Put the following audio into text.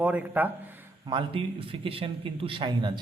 পর একটা মাল্টিপ্লিকেশন কিন্তু সাইন আছে।